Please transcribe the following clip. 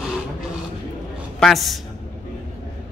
Pas.